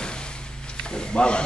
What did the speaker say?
Baba.